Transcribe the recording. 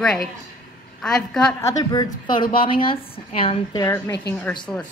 Gray. I've got other birds photobombing us, and they're making Ursula